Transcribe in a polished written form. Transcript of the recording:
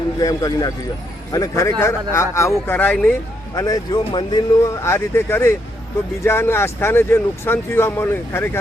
એમ કરી નાખ્યું છે. અને ખરેખર આવું કરાય નહીં. અને જો મંદિરનું આ રીતે કરે તો બીજાના આસ્થાને જે નુકસાન થયું, આ મને ખરેખર.